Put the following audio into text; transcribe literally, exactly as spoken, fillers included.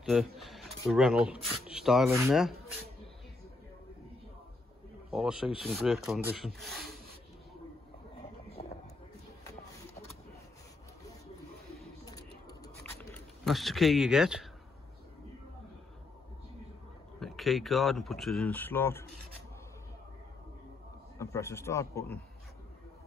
The, the Renault style in there. All the seats in great condition. That's the key you get. The key card, and puts it in the slot and press the start button.